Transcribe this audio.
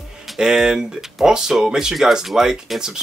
And also, make sure you guys like and subscribe.